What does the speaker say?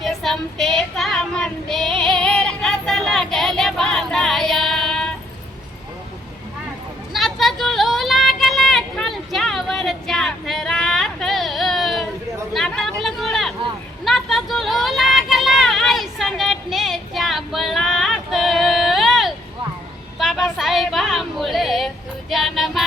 समतेचा मंदिर आता लागले बांधाया. नाता जुळू लागला खालच्या वरच्या थरात. नाता आपलं जुळ, नाता जुळू लागला आई संघटनेच्या बळात. बाबासाहेबामुळे तुझ्या.